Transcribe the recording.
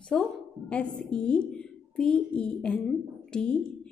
So SEPENTHE.